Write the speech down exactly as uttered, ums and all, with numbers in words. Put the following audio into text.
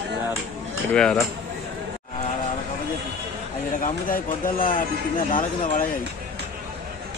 ఇరవై ఆరా? అమ్మితే పొద్దున్న కింద నాలుగు కింద పడాయి.